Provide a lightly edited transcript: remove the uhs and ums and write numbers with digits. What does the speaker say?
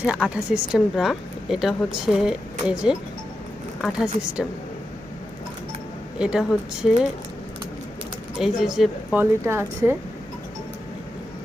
আঠা system bra, এটা হচ্ছে এই যে আঠা সিস্টেম। এটা হচ্ছে এই যে যে পলিটা আছে।